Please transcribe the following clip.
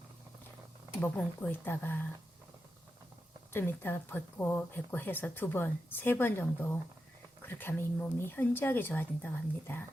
머금고 있다가 좀 있다가 벗고 뱉고 해서 2번, 3번 정도 그렇게 하면 잇몸이 현저하게 좋아진다고 합니다.